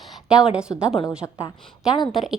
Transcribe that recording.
त्या वड्यासुद्धा बनवू शकता. त्यानंतर एक